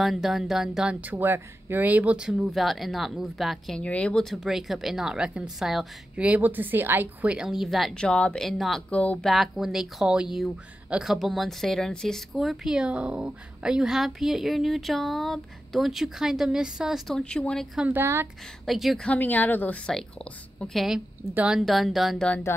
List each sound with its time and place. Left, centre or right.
0.0 s speech: centre
1.1 s speech: right; by 3.8 s centre
3.8 s a woman's voice: centre
7.4 s speech: centre
8.0 s speech: centre
8.5 s speech: centre
8.9 s speech: centre
9.3 s speech: centre
12.4 s speech: centre
17.1 s speech: centre
18.0 s speech: right
18.7 s speech: centre
19.0 s speech: left
20.7 s speech: centre